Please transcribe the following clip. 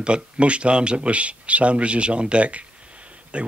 But most times it was sandwiches on deck. They